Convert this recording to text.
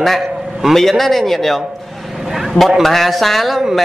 ណៈមានណាញាតិញោម បុត្រមហាសាល។